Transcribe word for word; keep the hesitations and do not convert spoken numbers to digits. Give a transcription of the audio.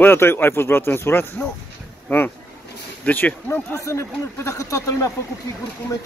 Bă, dar tu ai, ai fost vreodată însurat? Nu. Ah. De ce? N-am fost să nebunesc, păi dacă toată lumea a făcut figuri cu.